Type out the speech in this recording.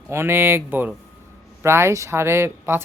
অনেক বড়, প্রায় 5.5।